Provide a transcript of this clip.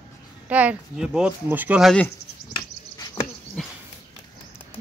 Tyre. ये बहुत मुश्किल है जी।